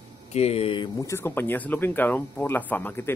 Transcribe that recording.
Que muchas compañías se lo brincaron por la fama que tenía.